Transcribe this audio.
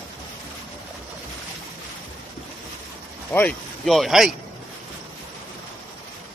はい、よい、はい。